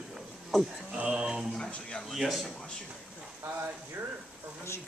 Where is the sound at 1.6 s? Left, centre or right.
Centre.